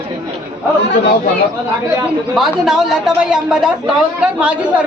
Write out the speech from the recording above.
तुमचं नाव सांगा. माझं नाव लताबाई अंबादास पावसकर, माजी.